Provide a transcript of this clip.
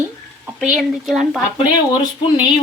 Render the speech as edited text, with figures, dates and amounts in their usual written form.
அப்பயே எந்திரிக்கலான்னு பார்த்தேன். அப்படியே ஒரு ஸ்பூன் நெய்.